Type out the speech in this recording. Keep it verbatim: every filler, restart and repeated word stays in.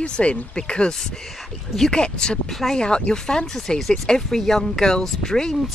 Because you get to play out your fantasies. It's every young girl's dream.